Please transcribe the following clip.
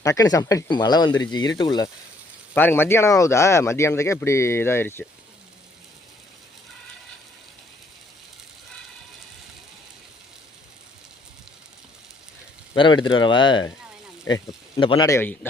டக்குன்னு சமாளி மழை வந்துருச்சு இருட்டுக்குள்ளே. பாருங்க, மத்தியானம் ஆகுதா? மத்தியானத்துக்கே இப்படி இதாயிருச்சு. விரவு எடுத்துகிட்டு வரவா? ஏ, இந்த பண்ணாடையை வை.